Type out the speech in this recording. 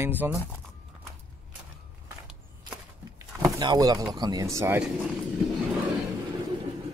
On them. Now we'll have a look on the inside.